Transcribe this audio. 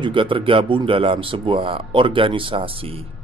Juga tergabung dalam sebuah organisasi.